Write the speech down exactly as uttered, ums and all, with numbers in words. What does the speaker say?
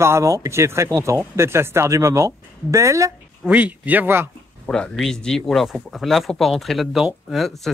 Apparemment, qui est très content d'être la star du moment. Belle, oui, viens voir. Voilà, lui il se dit, oh là, faut, là, faut pas rentrer là-dedans. Hein, ça.